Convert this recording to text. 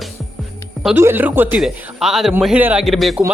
ಅದು ಎಲ್ರಿಗೂ ಗೊತ್ತಿದೆ. ಆದರೆ ಮಹಿಳೆಯರಾಗಿರಬೇಕು.